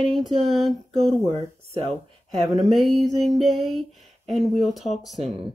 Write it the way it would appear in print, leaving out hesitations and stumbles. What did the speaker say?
To go to work. So have an amazing day, and we'll talk soon.